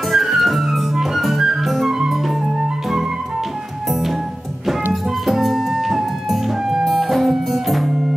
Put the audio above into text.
(no speech)